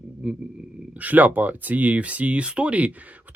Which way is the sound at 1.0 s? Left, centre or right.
Right.